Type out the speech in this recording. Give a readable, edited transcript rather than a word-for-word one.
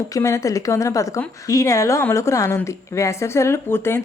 ముఖ్యమైన తల్లికి వందనం పథకం ఈ నెలలో అమలుకు రానుంది. వేసవి సెలవులు పూర్తయిన.